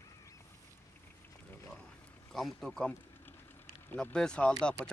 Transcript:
کم توں کم 90 سال دا۔